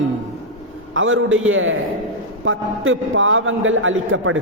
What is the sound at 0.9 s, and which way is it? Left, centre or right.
A man's voice, right.